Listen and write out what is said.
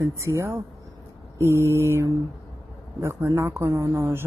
Potencijal i dakle nakon ono.